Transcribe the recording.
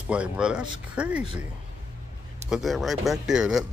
Display, bro. That's crazy. Put that right back there.